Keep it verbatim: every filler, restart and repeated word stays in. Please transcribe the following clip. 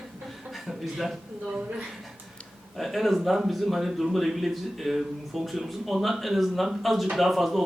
Bizden Doğru. E, En azından bizim hani durumu regüle edici e, fonksiyonumuzun ondan en azından azıcık daha fazla.